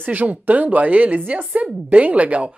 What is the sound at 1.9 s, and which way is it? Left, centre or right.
Speech, right.